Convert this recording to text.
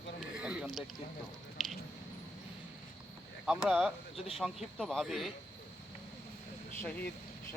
একজন ব্যক্তিত্ব। আমরা যদি সংক্ষিপ্তভাবে শহীদ।